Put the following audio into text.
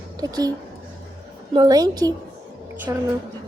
Такий маленький, чорно.